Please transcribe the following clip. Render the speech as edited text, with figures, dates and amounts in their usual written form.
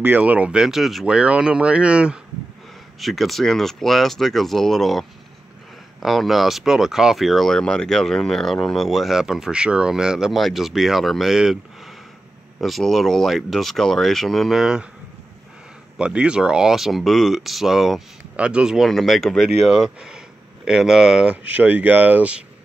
Be a little vintage wear on them right here. As you can see in this plastic is a little, I don't know, I spilled a coffee earlier, might have got it in there. I don't know what happened for sure on that. That might just be how they're made. There's a little like discoloration in there. But these are awesome boots, so I just wanted to make a video and show you guys.